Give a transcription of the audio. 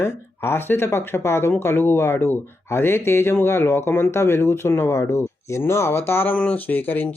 ఆశ్రిత పక్షపాతము కలుగువాడు, అదే తేజముగా లోకమంతా వెలుగుచున్నవాడు, ఎన్నో అవతారములను స్వీకరించి.